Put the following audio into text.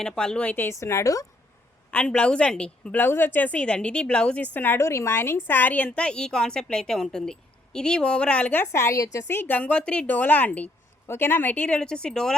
పళ్ళు అయితే ఇస్తున్నాడు. అండ్ బ్లౌజ్ అండి, బ్లౌజ్ వచ్చేసి ఇదండి. ఇది బ్లౌజ్ ఇస్తున్నాడు. రిమైనింగ్ శారీ అంతా ఈ కాన్సెప్ట్లో అయితే ఉంటుంది. ఇది ఓవరాల్గా శారీ వచ్చేసి గంగోత్రి డోలా అండి. ఓకేనా? మెటీరియల్ వచ్చేసి డోలా.